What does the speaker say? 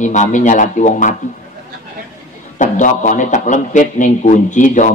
Imami nyalati wong mati. Tek dokone tak lempit ning kunci.